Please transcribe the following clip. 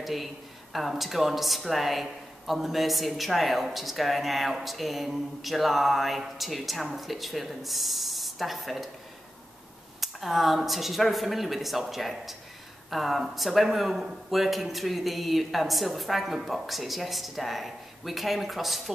Ready to go on display on the Mercian Trail, which is going out in July to Tamworth, Lichfield and Stafford. So she's very familiar with this object. So when we were working through the silver fragment boxes yesterday, we came across